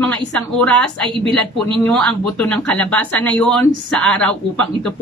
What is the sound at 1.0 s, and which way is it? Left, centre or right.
Speech, centre.